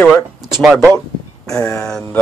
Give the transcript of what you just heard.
Anyway, it's my boat, and